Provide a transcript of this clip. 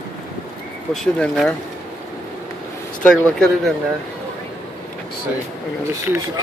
Push it in there. Let's take a look at it in there. Let's see. I just use your